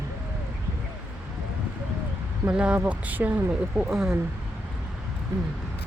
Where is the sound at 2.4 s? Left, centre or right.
Centre.